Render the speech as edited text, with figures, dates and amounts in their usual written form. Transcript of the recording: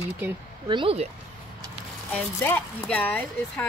You can remove it. And that, you guys, is how